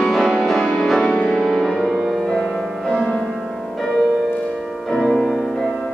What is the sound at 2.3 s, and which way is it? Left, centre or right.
Music, centre.